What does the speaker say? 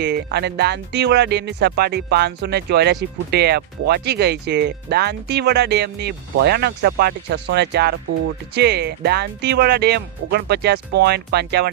અને દાંતીવાડા ડેમની સપાટી 584 ફૂટે પહોંચી ગઈ છે. દાંતીવાડા ડેમની ભયાનક સપાટી 604 ફૂટ છે. દાંતીવાડા ડેમ 49.55.